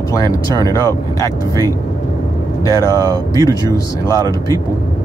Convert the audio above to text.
Plan to turn it up and activate that Betelgeuse in a lot of the people.